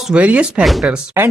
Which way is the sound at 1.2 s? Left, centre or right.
Right.